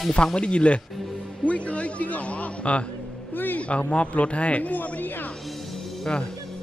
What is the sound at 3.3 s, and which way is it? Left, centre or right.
Speech, left.